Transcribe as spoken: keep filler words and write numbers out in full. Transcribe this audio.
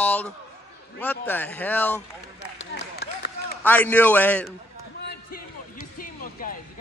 What the hell? I knew it. Come on, team. Use teamwork, guys.